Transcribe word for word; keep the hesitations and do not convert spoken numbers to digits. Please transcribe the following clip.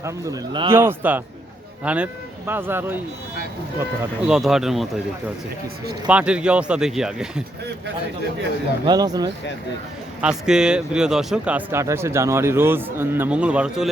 আলহামদুলিল্লাহ। কি অবস্থা ধানের? বাজার ওই গত হাটে গত হাটের মতোই দেখতে পাচ্ছি। পাটের কি অবস্থা দেখি আগে। ভালো আছেন ভাই? আজকে প্রিয় দর্শক, আজকে আঠাশে জানুয়ারি রোজ উম, মঙ্গলবার চলে।